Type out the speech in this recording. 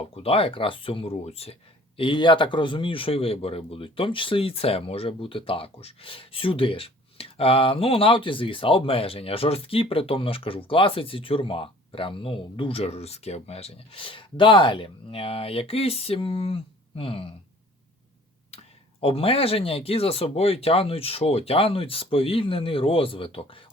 Да, якраз в цьому році. І я так розумію, що і вибори будуть. В тому числі і це може бути також. Сюди ж. Ну, Наутіз Іса, обмеження. Жорсткі, притом, ну, ж кажу, в класиці тюрма. Прям, ну, дуже жорсткі обмеження. Далі, якісь обмеження, які за собою тянуть що? Тянуть сповільнений розвиток.